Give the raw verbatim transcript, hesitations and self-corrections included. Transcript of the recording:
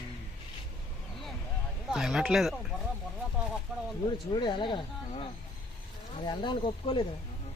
వెళ్ళట్లేదు. చూడు చూడు ఎలాగా అది వెళ్ళడానికి ఒప్పుకోలేదు.